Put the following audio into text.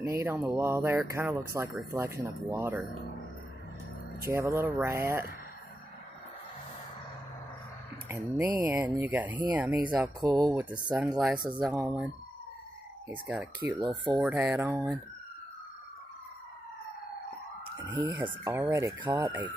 Neat on the wall there. It kind of looks like reflection of water. But you have a little rat. And then you got him. He's all cool with the sunglasses on. He's got a cute little Ford hat on. And he has already caught a